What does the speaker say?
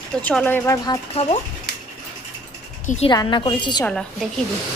তো চলো এবার ভাত খাবো। কি কি রান্না করেছি চলো দেখিয়ে দিই।